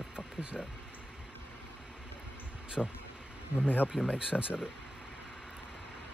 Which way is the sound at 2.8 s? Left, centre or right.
Centre.